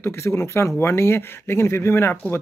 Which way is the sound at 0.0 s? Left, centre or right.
Left.